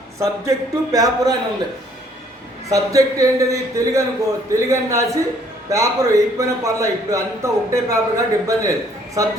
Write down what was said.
Subject paper అని ఉంది. Subject ఏంటిది? తెలుగు అనుకో, తెలుగు అని రాసి పేపర్ వేయకపోయినా పర్లే, ఇప్పుడు అంతా ఒకటే పేపర్ కాబట్టి ఇబ్బంది లేదు. సబ్జెక్ట్.